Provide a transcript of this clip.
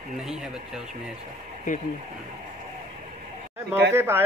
नहीं है बच्चा उसमें ऐसा। पेट में। मौके पर।